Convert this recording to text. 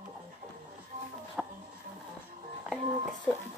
I mix it.